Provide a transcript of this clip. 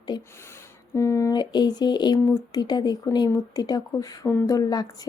এই যে এই মূর্তিটা দেখুন, এই মূর্তিটা খুব সুন্দর লাগছে।